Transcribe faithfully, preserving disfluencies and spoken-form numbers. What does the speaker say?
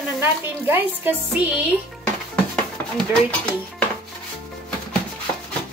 Na natin, guys, kasi ang dirty.